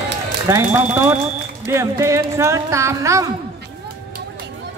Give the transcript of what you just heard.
Đánh bóng tốt, điểm cho Yên Sơn 8-5.